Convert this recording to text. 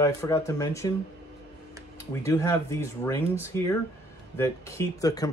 I forgot to mention, we do have these rings here that keep the